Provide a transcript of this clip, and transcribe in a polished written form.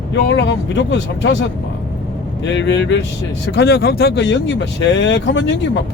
요 올라가면 무조건 3차선 막 별별별 스카니아 각타 그 연기 막 새카만 연기 막.